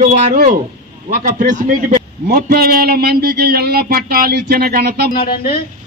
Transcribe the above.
వారు ఒక press meet 30,000 మందికి ఇళ్ల పట్టాలు ఇచ్చిన ఘనత ఉన్నాడండి.